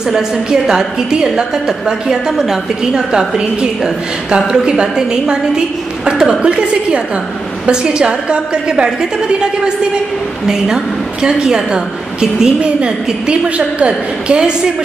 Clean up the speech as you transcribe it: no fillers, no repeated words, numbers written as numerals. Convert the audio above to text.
सल्लल्लाहु अलैहि वसल्लम की इताअत की थी, अल्लाह का तकवा किया था, मुनाफिकीन और काफिरों की बातें नहीं मानी थी, और तवक्कुल कैसे किया था? बस ये चार काम करके बैठ गए थे मदीना की बस्ती में? नहीं ना, क्या किया था? कितनी मेहनत, कितनी मशक्क़त, कैसे।